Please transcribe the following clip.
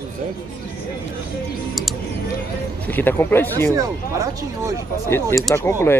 Esse aqui tá completinho. Baratinho hoje. Esse tá completo.